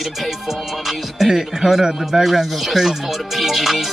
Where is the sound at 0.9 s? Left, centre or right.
Centre.